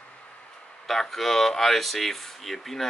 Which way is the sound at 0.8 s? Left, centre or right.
Centre.